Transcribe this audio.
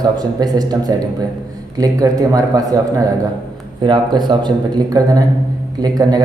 Option पे system setting पे click करते ही हमारे पास ये ऑप्शन आ जाएगा। फिर आपको इस ऑप्शन पे क्लिक कर देना है। क्लिक करने के